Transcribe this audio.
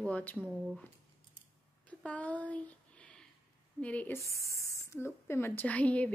Watch more. Bye. मेरे इस look पे मत जाइए।